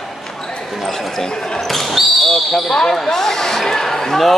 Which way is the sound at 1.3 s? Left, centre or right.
Centre.